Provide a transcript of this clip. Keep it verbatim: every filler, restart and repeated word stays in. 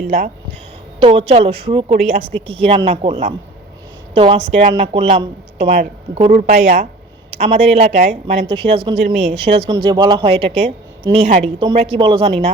তো চলো শুরু করি আজকে কি কি রান্না করলাম। তো আজকে রান্না করলাম তোমার গরুর পায়া। আমাদের এলাকায়, মানে তো সিরাজগঞ্জের মেয়ে, সিরাজগঞ্জে বলা হয় এটাকে নিহারি, তোমরা কি বলো জানি না।